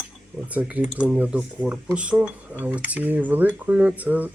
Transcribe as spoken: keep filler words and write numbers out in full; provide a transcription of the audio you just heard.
Оце кріплення до корпусу, а оцією великою це.